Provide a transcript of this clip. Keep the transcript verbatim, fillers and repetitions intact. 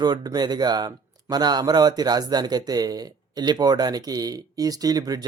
Road మీదుగా మన అమరావతి రాజధానికి అయితే వెళ్ళిపోవడానికి ఈ స్టీల్ బ్రిడ్జ్.